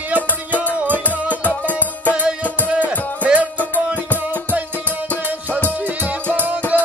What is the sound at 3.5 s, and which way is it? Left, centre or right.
Music, centre.